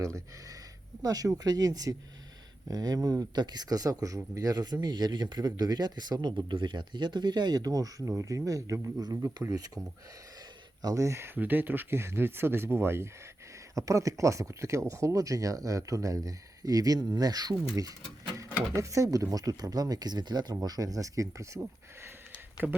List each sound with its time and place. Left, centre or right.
1.0 s speech: right
9.5 s speech: right
10.8 s speech: right
11.3 s speech: right
13.7 s speech: right
18.3 s speech: right
22.6 s speech: centre